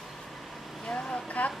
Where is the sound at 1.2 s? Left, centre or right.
Left.